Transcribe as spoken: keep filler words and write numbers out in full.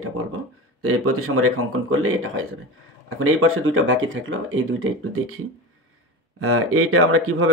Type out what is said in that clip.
এটা বলবো। তো এই প্রতিসম রেখা অঙ্কন করলে এটা হয়ে যাবে। এখন এই পাশে দুইটা বাকি থাকলো, এই দুইটা একটু দেখি। এইটা আমরা কিভাবে।